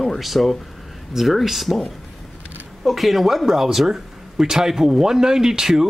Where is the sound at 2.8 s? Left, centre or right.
Centre.